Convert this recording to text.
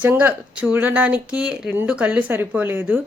నిజంగా చూడడానికి రెండు కళ్ళు సరిపోలేదు.